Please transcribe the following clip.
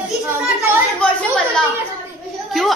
क्यों?